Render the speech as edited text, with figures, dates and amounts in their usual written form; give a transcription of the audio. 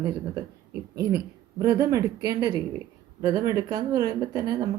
വന്നിരുന്നത്. ഇനി വ്രതമെടുക്കേണ്ട രീതി. വ്രതമെടുക്കുക എന്ന് പറയുമ്പോൾ തന്നെ.